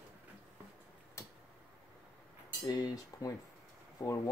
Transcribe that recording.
Is 0.41.